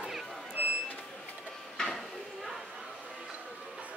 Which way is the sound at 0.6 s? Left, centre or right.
Right.